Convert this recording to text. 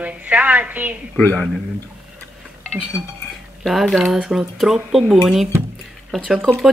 Influenzati. Pure Daniel. Raga, sono troppo buoni. Faccio anche un po'